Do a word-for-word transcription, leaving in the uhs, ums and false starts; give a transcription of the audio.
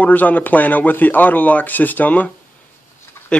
On the planet with the AutoLock system.